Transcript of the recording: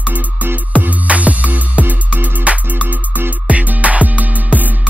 (no speech)